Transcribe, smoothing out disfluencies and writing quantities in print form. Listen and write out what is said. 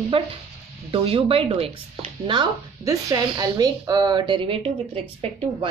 But dou u by dou x. Now this time I'll make a derivative with respect to y.